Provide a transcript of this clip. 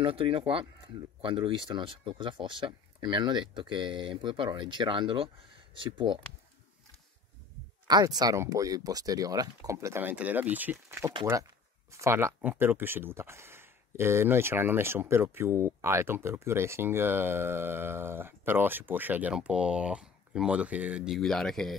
Nottolino qua, quando l'ho visto non sapevo cosa fosse e mi hanno detto che in poche parole girandolo si può alzare un po' il posteriore completamente della bici oppure farla un pelo più seduta. Noi ce l'hanno messo un pelo più alto, un pelo più racing, però si può scegliere un po' il modo di guidare che